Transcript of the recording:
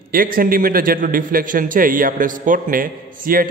1 centimetre જેટલું deflection છે એ આપણે સ્પોટને સીઆરટી.